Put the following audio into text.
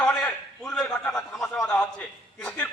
পূর্বের ঘটনাটা ধামাচাপা দেওয়া হচ্ছে। কিছুদিন।